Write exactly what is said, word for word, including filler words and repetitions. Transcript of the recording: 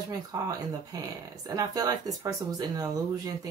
Judgment call in the past. And I feel like this person was in an illusion, thinking